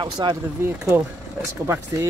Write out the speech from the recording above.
Outside of the vehicle, let's go back to the